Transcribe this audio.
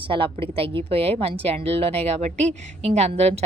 వర్షాలు అప్పటికి తగ్గిపోయాయి. మంచి ఎండల్లోనే కాబట్టి ఇంకా అందరం.